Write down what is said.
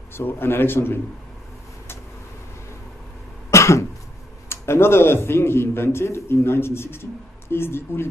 So an Alexandrine. Another thing he invented in 1960 is the Uli.